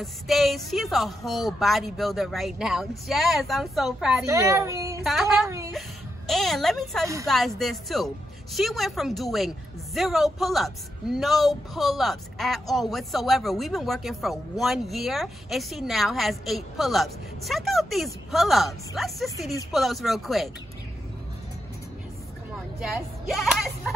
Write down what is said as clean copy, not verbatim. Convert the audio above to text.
Stage. She is a whole bodybuilder right now. Jess, I'm so proud of you. Scary, scary. And let me tell you guys this too. She went from doing 0 pull-ups, no pull-ups at all whatsoever. We've been working for 1 year and she now has 8 pull-ups. Check out these pull-ups. Let's just see these pull-ups real quick. Yes, come on, Jess. Yes!